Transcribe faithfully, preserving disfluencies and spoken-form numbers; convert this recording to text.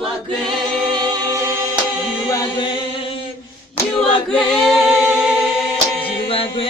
Are great. You are great. You are great. You are great.